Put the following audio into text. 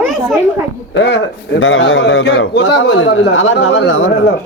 দাঁড়াও দাঁড়াও দাঁড়াও দাঁড়াও। কথা বলে আবার আবার আবার।